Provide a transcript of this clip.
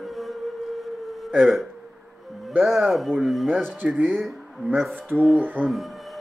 Evet. Babul mescidi meftuhun.